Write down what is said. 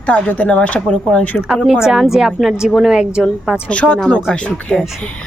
তাহাজ্জুদের নামাজটা পড়ে কোরআন শরীফ পড়ে পরে আমি আপনি চান যে ঘুমাই। আপনার জীবনেও একজন পাঁচ ওয়াক্ত সৎ লোক আসুক, নামাজি ব্যক্তি হ্যাঁ। আসুক।